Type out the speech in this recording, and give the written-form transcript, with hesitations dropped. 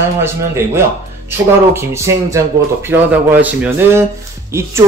사용하시면 되고요. 추가로 김치냉장고가 더 필요하다고 하시면은 이쪽.